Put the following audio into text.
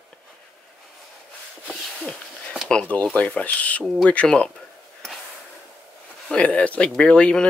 I don't know what they'll look like if I switch them up. Look at that, it's like barely even